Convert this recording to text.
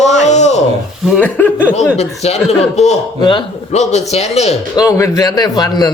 ลงเป็นแสนเลยบ่ปู่ เออ ลงเป็นแสนเลย ลงเป็นแสนได้ฝันน่ะ